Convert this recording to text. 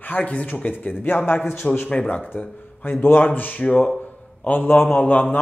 Herkesi çok etkiledi. Bir anda herkes çalışmayı bıraktı. Hani dolar düşüyor. Allah'ım Allah'ım ne